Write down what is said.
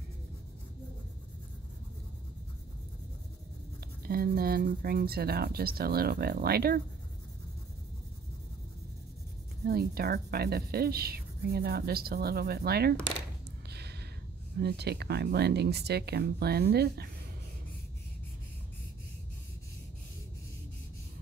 And then brings it out just a little bit lighter. Really dark by the fish. Bring it out just a little bit lighter. I'm going to take my blending stick and blend it.